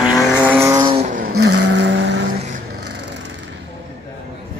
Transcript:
(no speech)